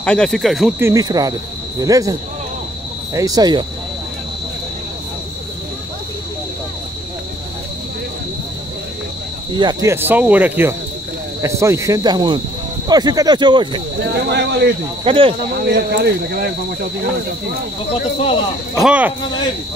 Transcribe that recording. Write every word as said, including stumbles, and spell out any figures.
Ainda fica junto e misturado, beleza? É isso aí, ó. E aqui é só o ouro aqui, ó. É só enchendo e derramando. Oxe, cadê o seu hoje? Tem uma reva ali, cadê? Ali, ali, daquela pra mostrar o tinho, mostrar o tinho. Ó.